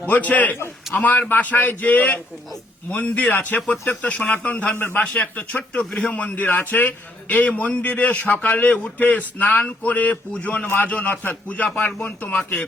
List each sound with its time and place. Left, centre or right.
0.1 s a man's voice: left
5.8 s a man's voice: centre
6.3 s a man's voice: left
10.7 s a man's voice: left